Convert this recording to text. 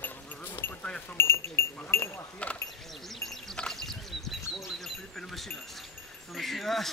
Cuando nos demos cuenta ya estamos bajando. Felipe, no me sigas. No me sigas.